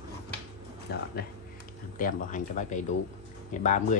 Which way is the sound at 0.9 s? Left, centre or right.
Left.